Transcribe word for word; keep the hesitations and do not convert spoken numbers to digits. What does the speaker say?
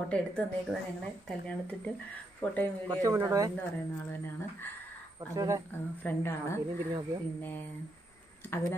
Photo എടുത്ത് തന്നേക്കുന്നത് ഞങ്ങളുടെ കല്യാണത്തിന്റെ ഫോട്ടോയും വീഡിയോ എടുത്ത അബിൻ എന്ന് പറയുന്ന ആൾ തന്നെയാണ്. ഫ്രണ്ടാണ്. പിന്നെ അബിൻ.